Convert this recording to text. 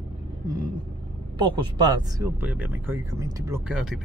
Poco spazio, poi abbiamo i caricamenti bloccati.